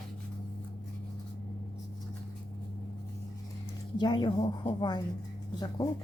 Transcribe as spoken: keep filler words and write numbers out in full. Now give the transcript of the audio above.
Я його ховаю в заколку.